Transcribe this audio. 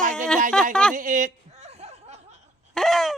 ปากใหญ่ๆ ใหญ่กว่านี้อีก